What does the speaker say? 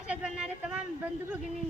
बनणारे तमाम बंधू भगिनी.